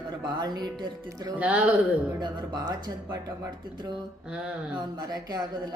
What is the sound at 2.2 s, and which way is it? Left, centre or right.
Speech, right.